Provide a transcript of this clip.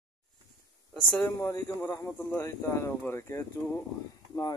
السلام عليكم ورحمة الله تعالى وبركاته. مع.